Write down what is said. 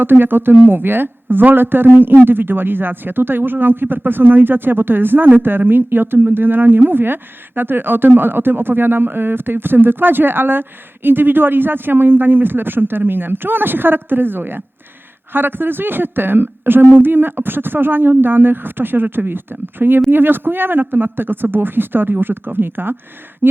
O tym, jak o tym mówię, wolę termin indywidualizacja. Tutaj używam hiperpersonalizacja, bo to jest znany termin i o tym generalnie mówię, o tym opowiadam w tym wykładzie, ale indywidualizacja moim zdaniem jest lepszym terminem. Czym ona się charakteryzuje? Charakteryzuje się tym, że mówimy o przetwarzaniu danych w czasie rzeczywistym. Czyli nie wnioskujemy na temat tego, co było w historii użytkownika, nie